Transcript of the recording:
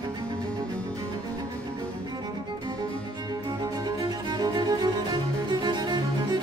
(no speech)